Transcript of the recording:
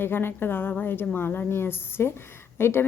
এখানে একটা দাদাভাই এই যে মালা নিয়ে এসছে, এইটা।